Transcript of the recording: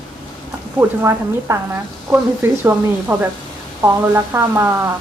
พูดถึงว่าถ้ามีตังค์นะ ควรไปซื้อช่วงนี้เพราะแบบของลดราคามาก